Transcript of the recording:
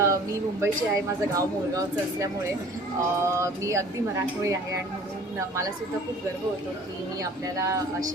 मी मुंबईची आहे, माझं गाव मोरगावचं असल्यामुळे मी अगदी मराठमोळी आहे आणि म्हणून मलासुद्धा खूप गर्व होतो की मी आपल्याला अशी.